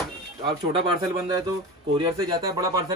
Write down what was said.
आप छोटा पार्सल बन रहा है तो कोरियर से जाता है, बड़ा पार्सल।